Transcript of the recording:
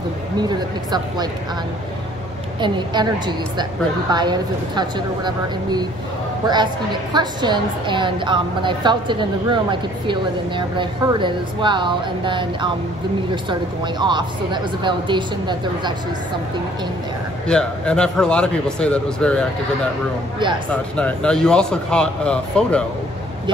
The meter that picks up like on any energies that would be by it, if it would touch it or whatever, and we were asking it questions, and when I felt it in the room, I could feel it in there, but I heard it as well, and then the meter started going off. So that was a validation that there was actually something in there. Yeah, and I've heard a lot of people say that it was very active in that room. Yes. Tonight. Now, you also caught a photo.